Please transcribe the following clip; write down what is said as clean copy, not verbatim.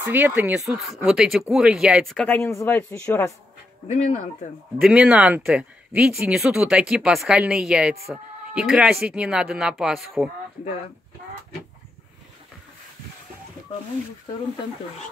Цвета несут вот эти куры яйца. Как они называются еще раз? Доминанты. Доминанты. Видите, несут вот такие пасхальные яйца. И красить не надо на Пасху. Да. И, по-моему, во втором там тоже.